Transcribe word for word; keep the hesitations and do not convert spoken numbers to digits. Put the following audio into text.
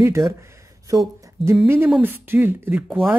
Meter. So the minimum steel required.